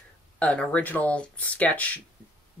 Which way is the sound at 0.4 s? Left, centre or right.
Centre.